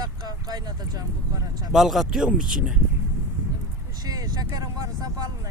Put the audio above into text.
Dakika kaynatacağım bu kara çay. Bal katıyor mu içine? Şey, şekerin varsa balını.